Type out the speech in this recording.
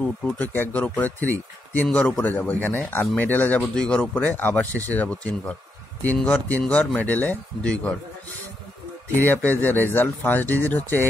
2, 2 থেকে এক ঘর উপরে 3, 3 ঘর উপরে যাব এখানে, আর মেডেলে যাব 2 ঘর উপরে, আবার শেষে যাব 3 ঘর, 3 ঘর 3 ঘর, মেডেলে 2 ঘর। 3 আপে যে result, first digit হচ্ছে।